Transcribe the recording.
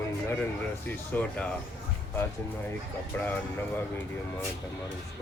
નરેન્દ્રસિંહ સોઢા. આજના એક આપણા નવા વિડીયોમાં તમારું.